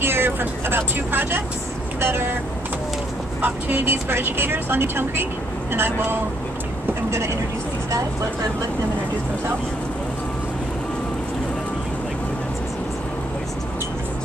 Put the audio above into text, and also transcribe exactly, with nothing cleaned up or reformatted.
Hear from about two projects that are opportunities for educators on Newtown Creek, and I will, I'm going to introduce these guys, let, let them introduce themselves.